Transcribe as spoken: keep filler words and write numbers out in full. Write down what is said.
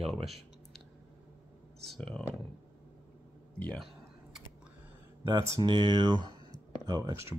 Yellowish. So, yeah. That's new. Oh, extra.